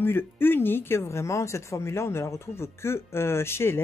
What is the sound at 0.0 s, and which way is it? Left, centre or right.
Speech, left.